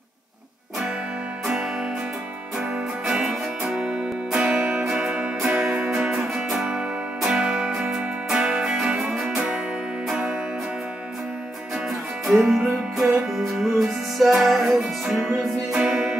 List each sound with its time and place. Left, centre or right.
1.4 s music: centre
10.0 s music: centre
12.3 s music: centre